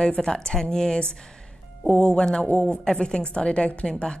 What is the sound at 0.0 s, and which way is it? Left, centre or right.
A woman's voice, left.